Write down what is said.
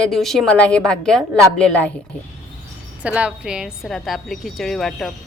दिवशी मला हे भाग्य लाभलेलं आहे. चला फ्रेंड्स, तर आता आपली खिचडी वाटप.